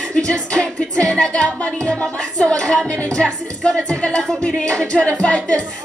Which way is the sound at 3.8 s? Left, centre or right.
Centre.